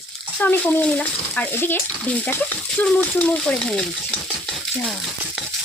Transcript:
তো আমি কমিয়ে নিলাম। আর এদিকে ডিমটাকে চুরমুর চুরমুর করে ভেঙে দিচ্ছি। যা।